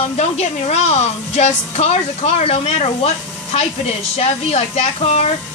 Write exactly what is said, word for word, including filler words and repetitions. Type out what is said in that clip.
Um, don't get me wrong, just car's a car no matter what type it is. Chevy, like that car.